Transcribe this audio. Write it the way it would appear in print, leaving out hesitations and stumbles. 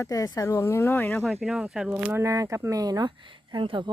แต่สะดวงยังน้อยเนาะพ่อแม่พี่น้องสะดวงนอนนากับแม่เนาะทางถพ.